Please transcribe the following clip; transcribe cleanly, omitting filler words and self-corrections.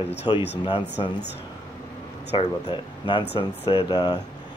To tell you some nonsense. Sorry about that. Nonsense that